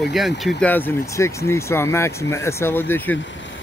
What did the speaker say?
Again, 2006 Nissan Maxima SL Edition.